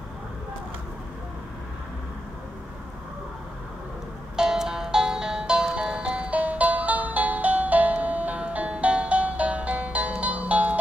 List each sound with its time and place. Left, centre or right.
4.4 s music: centre